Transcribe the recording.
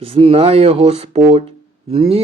Знає Господь дні.